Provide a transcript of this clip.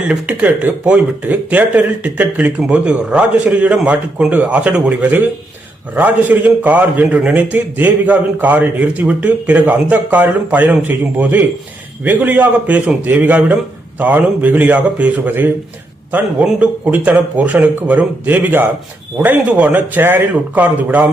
Lift கேட்டு போய்விட்டு தியேட்டரில் டிக்கெட் கிழிக்கும் போது ராஜஸ்ரீயிடம் மாட்டிக்கொண்டு அசடு ஒளிவது, ராஜஸ்ரீயின் கார் என்று நினைத்து தேவிகாவின் காரை நிறுத்திவிட்டு பிறகு அந்த காரிலும் பயணம் செய்யும் போது வெகுளியாக பேசும் தேவிகாவிடம் தானும் வெகுளியாக பேசுவது, தன் ஒண்டு குடித்தன போர்ஷனுக்கு வரும் தேவிகா உடைந்து போன சேரில் உட்கார்ந்து விடாமல்.